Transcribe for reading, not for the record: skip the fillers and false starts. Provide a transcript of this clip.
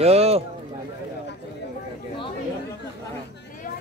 Yo.